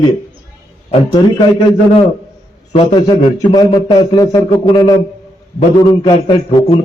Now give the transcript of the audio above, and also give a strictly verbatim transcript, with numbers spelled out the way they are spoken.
आणि तरी काही काही जण स्वतःच्या घरची मालमत्ता असल्यासारखं कोणाला बदडून काढतायत, ठोकून.